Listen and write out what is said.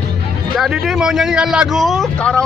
Jadi dia mau nyanyikan lagu karaoke.